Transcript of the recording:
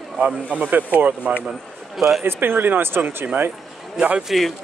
I'm a bit poor at the moment, but it's been really nice talking to you, mate. Yeah, I hope you.